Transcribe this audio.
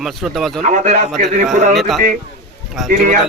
আমার শ্রদ্ধাভাজন আমাদের আজকে যিনি প্রধান নেতা অতিথি, তিনি।